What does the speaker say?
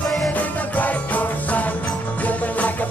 In the bright warm sun, zipping like a